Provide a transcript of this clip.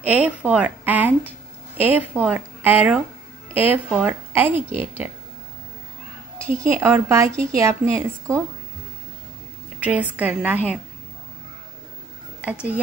A for ant, A for arrow, A for alligator. ठीक है, और बाकी के आपने इसको ट्रेस करना है। अच्छा।